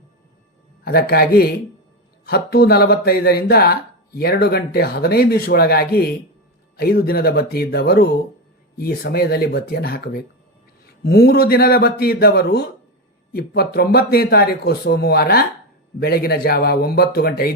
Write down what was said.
ಅದಕ್ಕಾಗಿ 10:45ರಿಂದ 2 ಗಂಟೆ 15 ನಿಮಿಷ ಒಳಗಾಗಿ 5 ದಿನದ ಬತ್ತಿ ಇದ್ದವರು ಈ ಸಮಯದಲ್ಲಿ ಬತ್ತಿಯನ್ನು ಹಾಕಬೇಕು. 3 ದಿನದ ಬತ್ತಿ ಇದ್ದವರು 29ನೇ ತಾರೀಕು ಸೋಮವಾರ ಬೆಳಗಿನ ಜಾವ 9 ಗಂಟೆ 5.